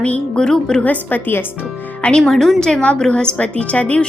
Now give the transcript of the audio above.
गुरु बृहस्पती असतो आणि म्हणून जेव्हा बृहस्पतीच्या दिवशी.